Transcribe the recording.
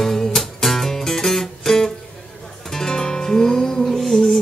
Ooh.